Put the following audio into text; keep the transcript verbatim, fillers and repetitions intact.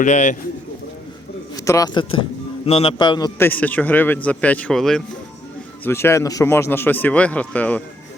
Дозволяє втратити, ну, напевно, тисячу гривень за п'ять хвилин. Звичайно, що можна щось і виграти, але.